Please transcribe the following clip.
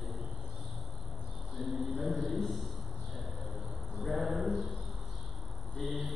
When the evangelists at a rally, they